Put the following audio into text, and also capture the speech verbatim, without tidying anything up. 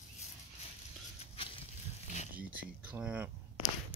G T clamp.